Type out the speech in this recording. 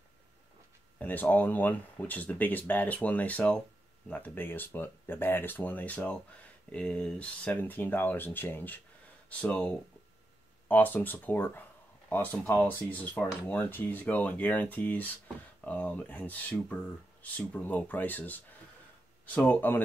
And this all-in-one, which is the biggest, baddest one they sell, not the biggest, but the baddest one they sell, is $17 and change. So awesome support, awesome policies as far as warranties go and guarantees, and super, super low prices. So I'm going to